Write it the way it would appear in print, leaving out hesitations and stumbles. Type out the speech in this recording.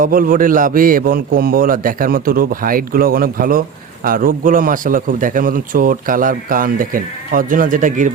Double বডির লাভি এবং কম্বল আর দেখার মতো রূপ, হাইটগুলো অনেক ভালো আর রূপগুলো মাশাআল্লাহ খুব দেখার মতন, চোট কালার কান দেখেন অরিজিনাল যেটা গির।